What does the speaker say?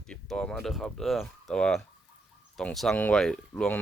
ติดต่อมาเด้อครับเด้อแต่ว่า ต้องสั่งไว้ล่วง